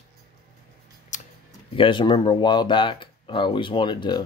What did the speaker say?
You guys remember a while back, I always wanted to